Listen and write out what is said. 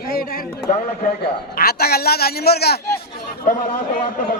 चांगला खेळ घ्या. आता गल्ला आणि बर का. तुम्हाला असं वाटतं.